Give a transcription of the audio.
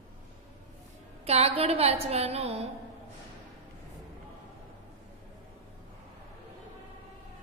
કાગળ વાંચવાનો.